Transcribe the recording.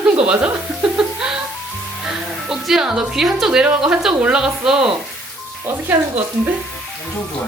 하는 거 맞아? 옥지야, 너 귀 한쪽 내려가고 한쪽 올라갔어. 어떻게 하는 거 같은데? 엄청 좋아해.